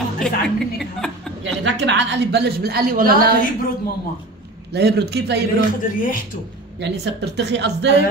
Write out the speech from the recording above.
ازعل منك. يعني بركب على القلي، ببلش بالقلي ولا لا؟ لا يبرد ماما. لا يبرد، كيف لا يبرد؟ ياخذ ريحته. يعني إذا بترتخي قصدي؟